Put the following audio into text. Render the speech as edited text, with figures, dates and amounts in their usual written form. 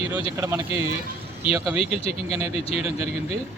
ఈరోజు ఇక్కడ మనకి ఈ యొక్క వెహికల్ చెకింగ్ అనేది చేయడం జరిగింది.